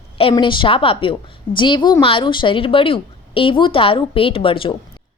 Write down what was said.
એમણે શાપ આપ્યો, જેવું મારું શરીર બળ્યું એવું તારું પેટ બળજો.